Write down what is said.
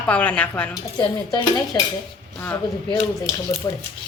પાવડા નાખવાનું? અત્યારે મેં ત્રણ નાખ્યા છે. આ બધું ભેળવું તો ખબર પડે.